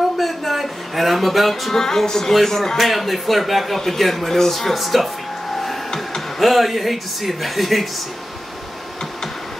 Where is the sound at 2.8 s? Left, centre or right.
Centre.